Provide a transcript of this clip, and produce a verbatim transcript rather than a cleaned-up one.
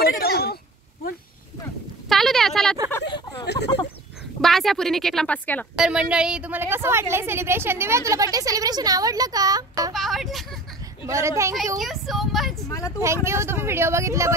चालू द्या, चला. बास, या पुरीने केक पास केला. तर मंडळी, तुम्हाला कसं वाटलंय सेलिब्रेशन? दिव्या, तुला बर्थडे सेलिब्रेशन आवडलं का? आवडलं. बरं, thank you so much. Thank you तुम्ही व्हिडिओ बघितल्याबद्दल.